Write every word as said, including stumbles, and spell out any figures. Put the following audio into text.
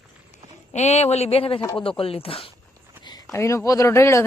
એ ઓલી બેઠા બેઠા પોદો કરી લીધો. હવે એનો પોદરો ઢળ્યો.